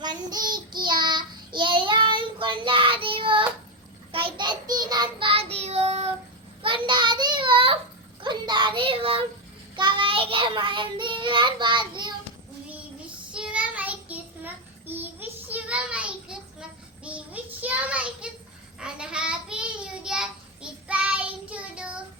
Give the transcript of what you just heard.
வந்திருக்கியா எல்லாரும் கொண்டாடுவோம், கைத்தட்டி நான் பாடுவோம், கொண்டாடுவோம் கொண்டாடுவோம், கவலைகள் மறந்து நான் பாடுவோம். We wish you a Merry Christmas. We wish you a Merry Christmas. We wish you a Merry Christmas and a Happy New Year. It's time to do.